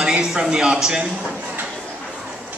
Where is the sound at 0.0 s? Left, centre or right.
Centre.